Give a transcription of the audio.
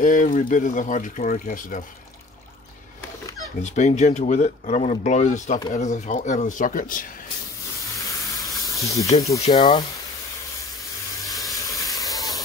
Every bit of the hydrochloric acid off. And just being gentle with it. I don't want to blow the stuff out of the sockets. Just a gentle shower.